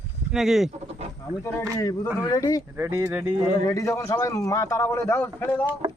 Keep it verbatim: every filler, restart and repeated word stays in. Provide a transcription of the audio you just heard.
নাকি? আমি তো রেডি, বুঝো তুমি ready? Ready ready. Ready যখন সবাই মা তারা বলে দাও, ফেলে দাও।